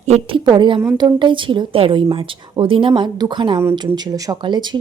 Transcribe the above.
এর ঠিক পরের আমন্ত্রণটাই ছিল 13ই মার্চ। ওদিন আমার দুখানা আমন্ত্রণ ছিল। সকালে ছিল।